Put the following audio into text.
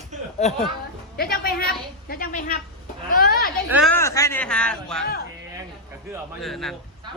เดี๋ยวจังไปฮับ เดี๋ยวจังไปฮับ เออจัง เออ ใครเนี่ยหากว่า แพงก็คือเอามาอยู่ เออนั่น